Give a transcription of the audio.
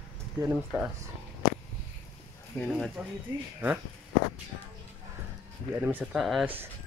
Diyan naman sa taas. Ngayon nga. Ha? Diyan naman sa taas.